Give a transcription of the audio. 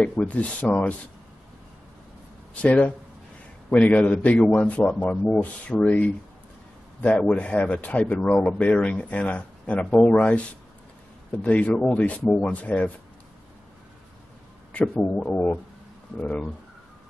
With this size centre. When you go to the bigger ones like my Morse 3, that would have a tapered roller bearing and a ball race. But all these small ones have triple or